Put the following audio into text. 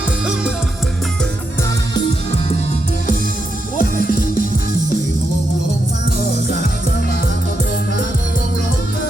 วงลงเฝ้าสาวเจ้าบ่าววงมาวงลง